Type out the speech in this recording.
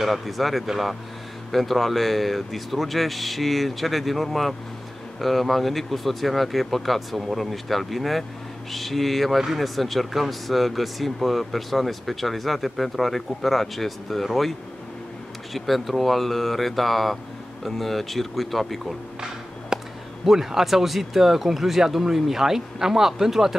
Deratizare pentru a le distruge și în cele din urmă m-am gândit cu soția mea că e păcat să omorâm niște albine și e mai bine să încercăm să găsim persoane specializate pentru a recupera acest roi și pentru a-l reda în circuitul apicol. Bun, ați auzit concluzia domnului Mihai. Acum, pentru a